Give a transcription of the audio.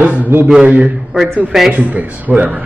This is blueberry or toothpaste. Toothpaste, whatever.